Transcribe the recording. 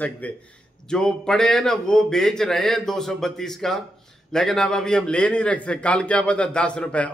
सकते। जो पड़े हैं ना वो बेच रहे हैं 232 का, लेकिन अब अभी हम ले नहीं रखते, कल क्या पता 10 रुपए।